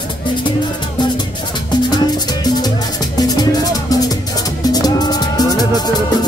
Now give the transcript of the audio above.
Con eso te.